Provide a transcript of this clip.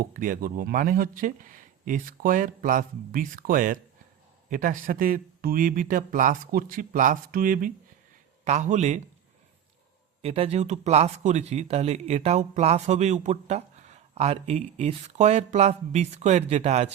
প্রক্রিয়া করব। মানে হচ্ছে a square plus b square, এটার সাথে টু এ বিটা প্লাস করছি, plus two A B. তাহলে এটা যেহেতু প্লাস করেছি, তাহলে এটাও প্লাস হবে উপরটা। আর এই a square plus b square যেটা আছে।